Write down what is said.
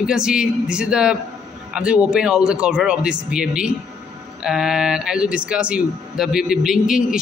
You can see this is the, I'm just open all the cover of this VFD, and I will discuss you the VFD blinking.